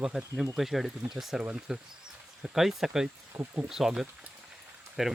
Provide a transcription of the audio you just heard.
भागात मी मुकेश गाडे तुमच्या सर्वांचं सकाळी सकाळी खूप खूप स्वागत. तर.